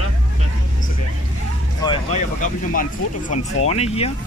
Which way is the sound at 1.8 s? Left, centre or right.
Centre.